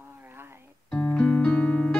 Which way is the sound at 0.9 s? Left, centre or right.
Left.